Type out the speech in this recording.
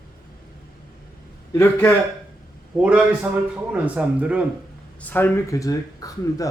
이렇게 호랑이상을 타고난 사람들은 삶이 굉장히 큽니다.